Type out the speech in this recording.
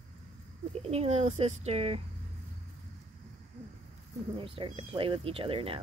Look at your little sister. They're starting to play with each other now.